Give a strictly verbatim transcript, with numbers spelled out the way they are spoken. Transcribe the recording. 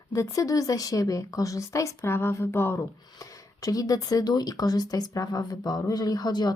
Decyduj za siebie, korzystaj z prawa wyboru. Czyli decyduj i korzystaj z prawa wyboru. Jeżeli chodzi o